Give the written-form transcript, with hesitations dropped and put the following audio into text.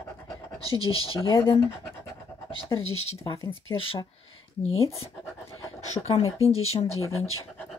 31, 42, więc pierwsza nic. Szukamy 59.